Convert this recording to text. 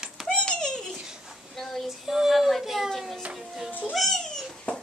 Whee! No, you don't have my bacon, Mr. Piggy. Whee!